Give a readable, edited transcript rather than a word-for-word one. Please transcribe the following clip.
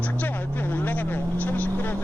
특정 RPM 올라가면 엄청 시끄러워서.